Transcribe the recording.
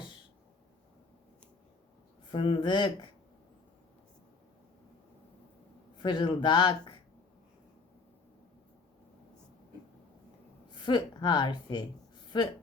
Fındık, fırıldak. F harfi. F.